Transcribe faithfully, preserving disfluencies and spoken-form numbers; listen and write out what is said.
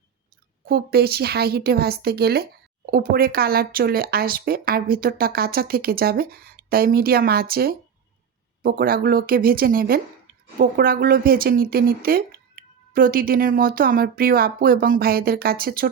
খুব বেশি হাই হিটে ভাজতে গেলে উপরে কালার চলে আসবে আর ভেতরটা কাঁচা থেকে যাবে, তাই মিডিয়াম আঁচে পকোড়াগুলোকে ভেজে নেবেন। পকোড়াগুলো ভেজে নিতে নিতে প্রতিদিনের মতো আমার প্রিয় আপু এবং ভাইদের কাছে ছোট।